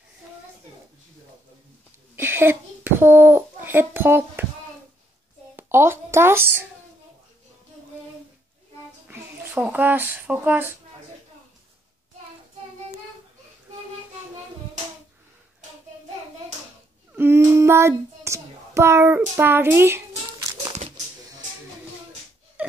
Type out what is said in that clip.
Hip Hop Otas. Focus, focus. Mudbarry.